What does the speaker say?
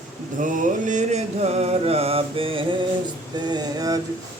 ধুলির ধরা বেহেশতে আজ।